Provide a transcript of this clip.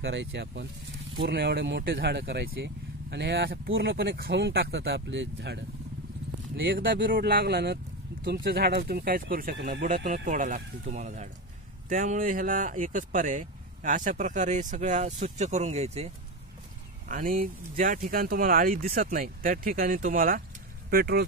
करायचे आपण, पूर्ण एवढे मोठे झाडं करायचे आणि हे असं पूर्णपणे खाऊन टाकतात आपले झाडं. आणि एकदा बिरोड लागला ना तुमच्या झाडाला तुम्ही काहीच करू शकत नाही, बुडातूनच तोडा लागतील तुम्हाला झाडं. त्यामुळे ह्याला एकच पर्याय, अशा प्रकारे सगळ्या स्वच्छ करून घ्यायचे आणि ज्या ठिकाणी तुम्हाला आळी दिसत नाही त्या ठिकाणी तुम्हाला पेट्रोल.